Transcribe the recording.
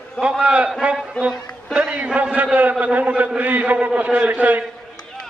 Dan van Danny van Zetten met 103 zal het waarschijnlijk zijn.